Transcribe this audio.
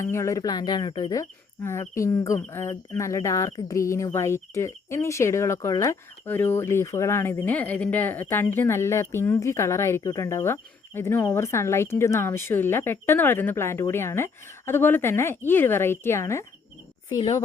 ഭംഗിയുള്ളൊരു പ്ലാന്റാണ് കേട്ടോ ഇത്. പിങ്കും നല്ല dark green, white എന്നീ ഷെയ്ഡുകളൊക്കെ ഉള്ള ഒരു ലീഫുകളാണ് ഇതിന്. ഇതിന്റെ തണ്ടിന് നല്ല പിങ്ക് കളറായിരിക്കും കേട്ടോ ഉണ്ടാവുക. ഇതിന് ഓവർ സൺലൈറ്റിന്റെ ഒന്നും ആവശ്യമില്ല. പെട്ടെന്ന് വളരുന്ന പ്ലാന്റ് കൂടിയാണ്. അതുപോലെ തന്നെ ഈ ഒരു വെറൈറ്റിയാണ് ഫിലോ.